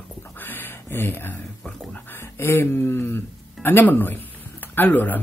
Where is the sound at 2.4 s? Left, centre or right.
Left.